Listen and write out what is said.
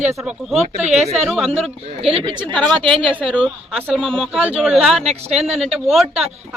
చేశారు, ఒక హోప్ తో వేశారు. అందరూ గెలిపించిన తర్వాత ఏం చేశారు, అసలు మా మొఖాలు చూడలా. నెక్స్ట్ ఏంటంటే ఓట్.